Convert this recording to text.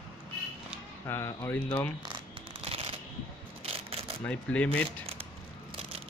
Arindam, my playmate.